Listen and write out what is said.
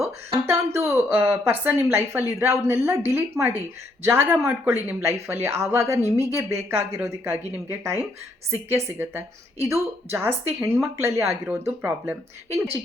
ಅಂತ ಒಂದು ಪರ್ಸನ್ ನಿಮ್ಮ ಲೈಫಲ್ಲಿ ಇದ್ದರೆ ಅವ್ರನ್ನೆಲ್ಲ ಡಿಲೀಟ್ ಮಾಡಿ, ಜಾಗ ಮಾಡ್ಕೊಳ್ಳಿ ನಿಮ್ಮ ಲೈಫಲ್ಲಿ. ಆವಾಗ ನಿಮಗೆ ಬೇಕಾಗಿರೋದಕ್ಕಾಗಿ ನಿಮಗೆ ಟೈಮ್ ಸಿಕ್ಕೇ ಸಿಗುತ್ತೆ. ಇದು ಜಾಸ್ತಿ ಹೆಣ್ಮಕ್ಳಲ್ಲಿ ಆಗಿರೋದು ಪ್ರಾಬ್ಲಮ್. ಇನ್ನು ಚಿಕ್ಕ.